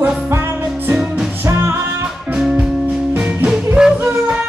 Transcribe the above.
Finally to the child. He's